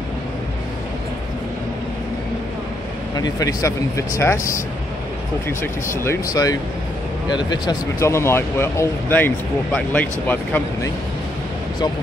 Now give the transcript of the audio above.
1937 Vitesse, 1460 Saloon. So yeah, the Vitesse and the Dolomite were old names brought back later by the company. Example